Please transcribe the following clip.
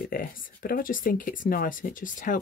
This, but I just think it's nice and it just helps.